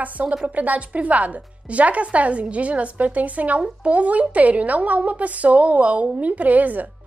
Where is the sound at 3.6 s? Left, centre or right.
Right.